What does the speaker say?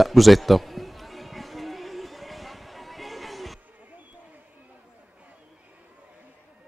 Busetto.